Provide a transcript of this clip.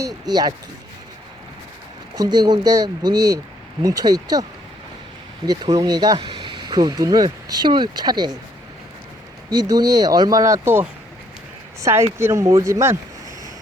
이야기. 군데군데 눈이 뭉쳐있죠? 이제 도롱이가 그 눈을 치울 차례예요. 이 눈이 얼마나 또 쌓일지는 모르지만.